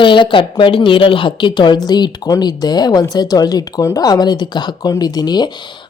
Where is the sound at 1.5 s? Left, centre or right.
Left.